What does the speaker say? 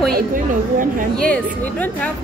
Coin of one hand. Yes, we don't have.